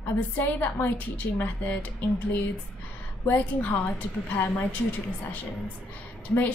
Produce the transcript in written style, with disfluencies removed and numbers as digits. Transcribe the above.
I would say that my teaching method includes working hard to prepare my tutoring sessions, to make